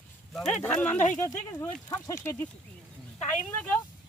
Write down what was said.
এই ধান মান্দা হয়ে গেছে, দেখে সব শেষ করে দিচ্ছি। টাইম না কেউ।